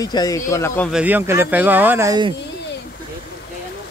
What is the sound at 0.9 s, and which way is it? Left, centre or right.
Speech, centre.